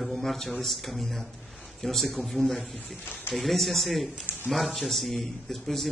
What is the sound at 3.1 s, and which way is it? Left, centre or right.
Speech, left.